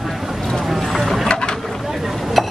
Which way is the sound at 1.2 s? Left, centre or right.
Left.